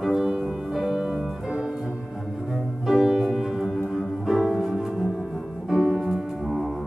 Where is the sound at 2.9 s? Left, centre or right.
Centre.